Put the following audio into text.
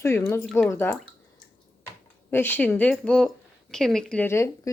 Suyumuz burada. Ve şimdi bu kemikleri